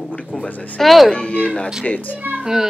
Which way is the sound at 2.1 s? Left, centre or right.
Right.